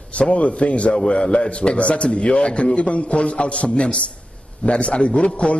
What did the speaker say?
Some of the things that were alleged were Exactly. I can even call out some names. There is a group called